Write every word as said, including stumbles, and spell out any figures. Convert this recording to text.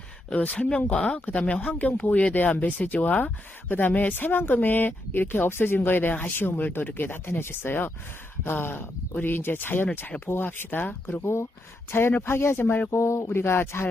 어, 설명과 그 다음에 환경 보호에 대한 메시지와 그 다음에 새만금에 이렇게 없어진 거에 대한 아쉬움을 또 이렇게 나타내셨어요. 어, 우리 이제 자연을 잘 보호합시다. 그리고 자연을 파괴하지 말고 우리가 잘.